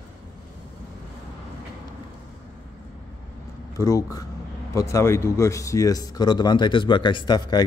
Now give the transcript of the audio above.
Próg po całej długości jest korodowany. Tutaj też była jakaś stawka, jak